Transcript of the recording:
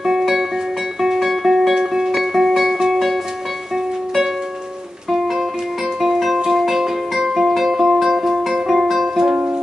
(no speech)